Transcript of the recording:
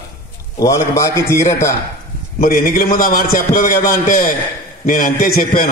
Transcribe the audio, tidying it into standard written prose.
వాళ్ళకి బాకీ తీరట. మరి ఎన్నికల ముందు ఆ మాట చెప్పలేదు కదా అంటే నేను అంతే చెప్పాను.